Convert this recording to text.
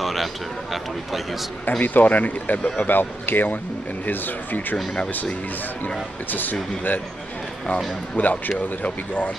After we play Houston. Have you thought any about Galen and his future? I mean, obviously he's, it's assumed that without Joe that he'll be gone.